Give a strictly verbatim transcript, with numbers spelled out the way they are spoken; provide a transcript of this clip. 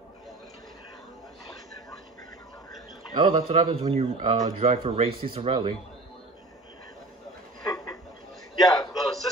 Oh, that's what happens when you uh, drive for Ray Ciccarelli. Yeah, the